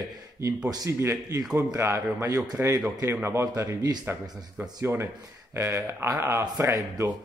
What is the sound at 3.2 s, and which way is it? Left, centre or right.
Speech, right.